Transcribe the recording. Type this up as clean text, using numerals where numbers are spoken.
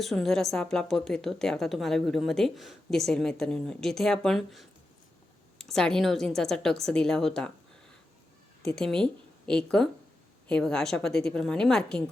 सुंदर असा आपला पफ येतो, ते आता तुम्हाला व्हिडिओमध्ये दिसेल मैत्रिणींनो. जिथे आपण 9.5 इंचाचा टक्स दिला होता तिथे मी एक हे बघा अशा पद्धतीप्रमाणे मार्किंग.